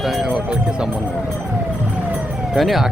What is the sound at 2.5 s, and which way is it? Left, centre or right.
Speech, centre.